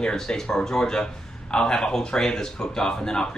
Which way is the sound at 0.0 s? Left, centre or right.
Centre.